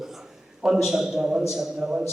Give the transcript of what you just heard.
ಒಂದು ಶಬ್ದ, ಒಂದು ಶಬ್ದ, ಒಂದು.